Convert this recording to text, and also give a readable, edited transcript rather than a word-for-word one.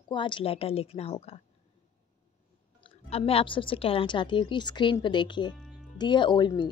आपको आज लेटर लिखना होगा। अब मैं आप सबसे कहना चाहती हूँ कि स्क्रीन पर देखिए, डियर ओल्ड मी।